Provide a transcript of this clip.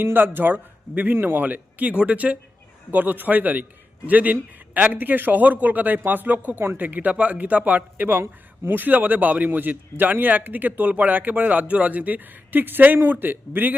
নিন্দার ঝড় বিভিন্ন মহলে। কি ঘটেছে গত 6 তারিখ, যেদিন একদিকে শহর কলকাতায় 5 লক্ষ কণ্ঠে গীতাপাঠ এবং মুর্শিদাবাদে বাবরি মসজিদ, জানিয়ে একদিকে তোলপাড় একেবারে রাজ্য রাজনীতি, ঠিক সেই মুহূর্তে।